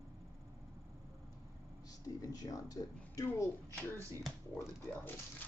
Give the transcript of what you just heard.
Stephen Gionta, dual jersey for the Devils.